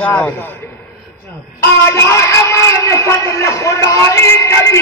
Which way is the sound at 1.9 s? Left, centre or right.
Left.